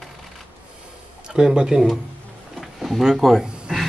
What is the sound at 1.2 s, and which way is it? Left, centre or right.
Speech, right.